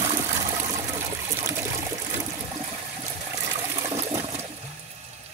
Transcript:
(no speech)